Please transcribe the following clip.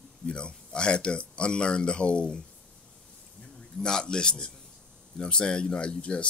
You know, I had to unlearn the whole not listening. You know what I'm saying? You know how you just